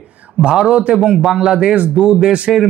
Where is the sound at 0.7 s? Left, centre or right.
Right.